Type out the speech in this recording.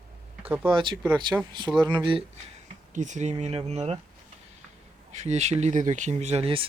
Kapağı açık bırakacağım. Sularını bir getireyim yine bunlara. Şu yeşilliği de dökeyim, güzel yesin.